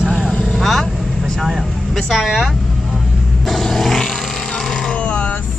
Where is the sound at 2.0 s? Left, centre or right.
Centre.